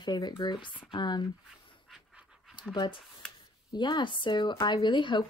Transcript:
Favorite groups. But yeah, so I really hope